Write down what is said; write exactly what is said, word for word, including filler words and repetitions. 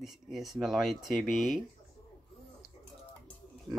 This is Meloy T V.